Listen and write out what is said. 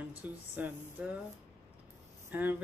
To sender and.